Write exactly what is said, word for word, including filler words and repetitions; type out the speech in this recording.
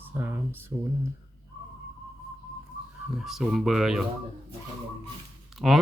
สามศูนย์ ซูมเบอร์อยู่ อ๋อ